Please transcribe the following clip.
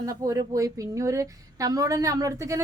വന്നപ്പോൾ ഒരു പോയി. പിന്നെ ഒരു നമ്മളോട് തന്നെ നമ്മളടുത്തേക്ക് തന്നെ.